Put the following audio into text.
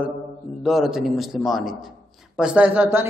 dorët e një muslimanit. Pastaj tha tani.